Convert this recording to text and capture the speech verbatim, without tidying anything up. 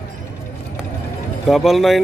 Double nine.